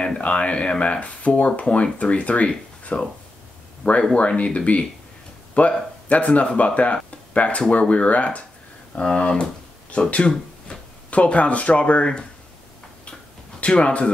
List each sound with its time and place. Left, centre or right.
0.2 s speech: left
8.9 s speech: centre
9.8 s speech: left
13.6 s speech: left